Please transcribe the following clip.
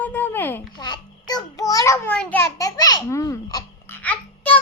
হবে। এত বড় মনটা দেখবে। হুম। এত।